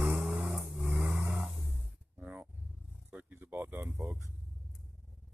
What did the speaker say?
Well, looks like he's about done, folks.